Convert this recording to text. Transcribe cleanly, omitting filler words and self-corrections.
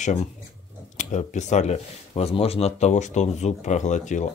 Общем, писали, возможно, от того, что он зуб проглотил.